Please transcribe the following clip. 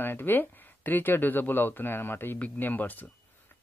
అనేటివి 3 చే డివిజబుల్ అవుతున్నాయి అనమాట ఈ బిగ్ నెంబర్స్.